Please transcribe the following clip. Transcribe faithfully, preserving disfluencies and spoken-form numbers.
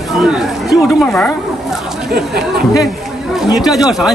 就这么玩儿？嘿，你这叫啥？